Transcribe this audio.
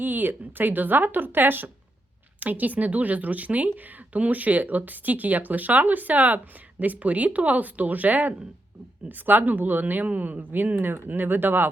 І цей дозатор теж якийсь не дуже зручний, тому що от стільки як лишалося десь по Rituals, то вже складно було ним, він не видавав.